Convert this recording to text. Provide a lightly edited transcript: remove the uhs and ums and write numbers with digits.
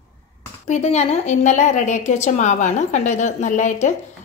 അപ്പോൾ ഇത് ഞാൻ ഇന്നലെ റെഡിയാക്കി വെച്ച മാവാണ്. കണ്ടോ, ഇത് നല്ലതായിട്ട്